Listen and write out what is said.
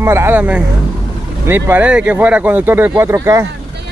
Camarada, me. Ni parece que fuera conductor del 4K.